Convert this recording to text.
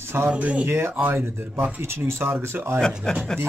Sardığın Y aynıdır. Bak içinin sargısı aynıdır.